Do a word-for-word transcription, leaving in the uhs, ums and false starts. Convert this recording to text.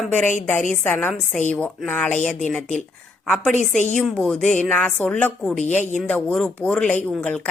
பிறை தரிசனம் செய்வோம் நாளைய தினத்தில். அப்படி செய்யும்போது நான் சொல்லக்கூடிய இந்த ஒரு பொருளை உங்கள்